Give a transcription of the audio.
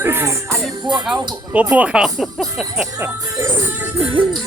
อันนี้พวกเขา โอ้พวกเขา